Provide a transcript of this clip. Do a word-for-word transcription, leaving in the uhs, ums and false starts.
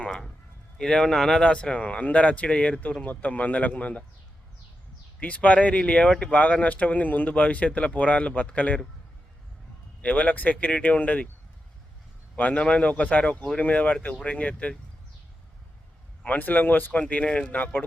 ఇదేమన్నా అనాథాశ్రమం? అందరు వచ్చిడ ఏరుతూరు మొత్తం మందలకు మంద. తీసిపారేరు వీళ్ళు. ఏబట్టి బాగా నష్టం ఉంది. ముందు భవిష్యత్తులో పోరాళ్ళు బతకలేరు. ఎవరికి సెక్యూరిటీ ఉండదు. వంద మంది ఒకసారి ఒక ఊరి మీద పడితే ఊరేం చేస్తుంది? మనుషులను కోసుకొని తినే నా కొడుకు.